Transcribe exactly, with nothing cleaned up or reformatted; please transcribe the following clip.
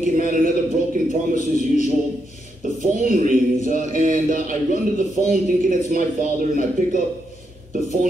Man, another broken promise as usual. The phone rings, uh, and uh, I run to the phone thinking it's my father, and I pick up the phone.